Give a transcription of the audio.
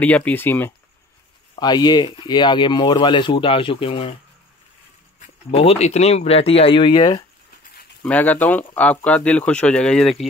बढ़िया पीसी में। आइए, ये आगे मोर वाले सूट आ चुके हुए हैं। बहुत इतनी वैरायटी आई हुई है, मैं कहता हूँ आपका दिल खुश हो जाएगा। ये देखिए।